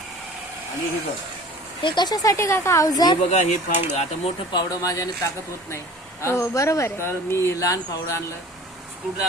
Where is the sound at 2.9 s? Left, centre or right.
Left.